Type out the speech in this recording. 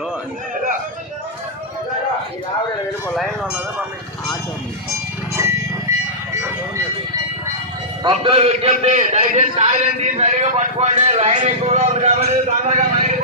భక్తుల విజ్ఞప్తి, దయచేసి కాయలను తీసి సరిగా పట్టుకోండి. లైన్ ఎక్కువగా ఉంది కాబట్టి తొందరగా.